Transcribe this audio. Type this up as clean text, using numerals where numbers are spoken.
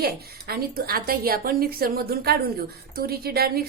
आहे. आणि आता ही आपण मिक्सरमधून काढून घेऊ. तुरीची डाळ.